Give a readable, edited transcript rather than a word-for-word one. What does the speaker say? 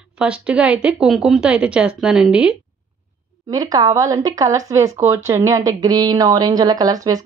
ఫస్ట్గా అయితే కుంకుమతో అయితే చేస్తున్నానండి. మీరు కావాలంటే కలర్స్ వేసుకోవచ్చండి, అంటే గ్రీన్, ఆరెంజ్ అలా కలర్స్.